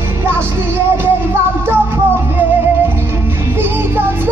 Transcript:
Każdy jeden wam to powie, widząc.